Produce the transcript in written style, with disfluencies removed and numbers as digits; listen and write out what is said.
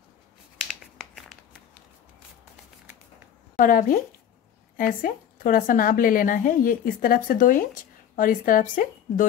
और अभी ऐसे थोड़ा सा नाप ले लेना है, ये इस तरफ से 2 इंच और इस तरफ से 2।